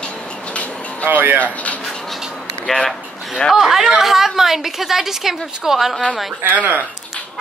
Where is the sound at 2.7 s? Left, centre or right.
Centre.